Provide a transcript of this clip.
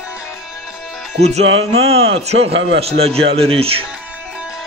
Qucağına çox həvəslə gəlirik.